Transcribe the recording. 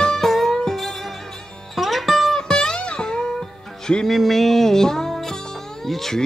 Treat me mean, you treat.